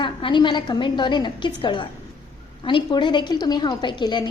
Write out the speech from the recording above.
आणि मला कमेंटद्वारे नक्कीच कळवा. आणि पुढे देखील तुम्ही हा उपाय केल्याने.